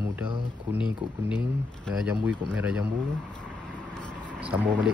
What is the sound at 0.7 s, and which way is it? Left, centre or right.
Speech, centre.